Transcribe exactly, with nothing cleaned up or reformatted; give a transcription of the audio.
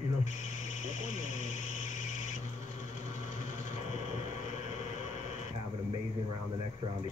Have an amazing round the next round.